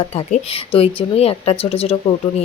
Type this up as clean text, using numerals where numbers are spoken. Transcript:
থাকে, তো এই জন্যই একটা ছোটো ছোটো কৌটো নিয়ে।